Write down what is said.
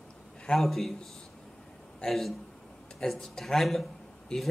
How to use. As the time.